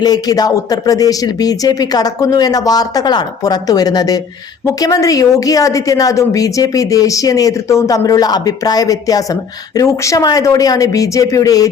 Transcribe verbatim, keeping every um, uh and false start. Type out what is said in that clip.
ഇതാ ഉത്തർപ്രദേശിൽ B J P കടക്കുന്നു എന്ന വാർത്തകളാണ് പുറത്തുവരുന്നത്. മുഖ്യമന്ത്രി യോഗി ആദിത്യനാഥും B J P ദേശീയ നേതൃത്വവും തമ്മിലുള്ള അഭിപ്രായ വ്യത്യാസം രൂക്ഷമായതോടെയാണ് ബി ജെ പിയുടെ.